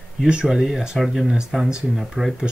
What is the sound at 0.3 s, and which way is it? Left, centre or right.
Speech, centre.